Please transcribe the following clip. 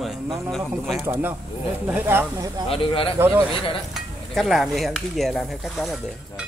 Nó không chuẩn đâu. Nó hết áp, nó hết áp. Được rồi đó. Rồi. Biết rồi đó. Cách làm vậy thì anh cứ về làm theo cách đó là được.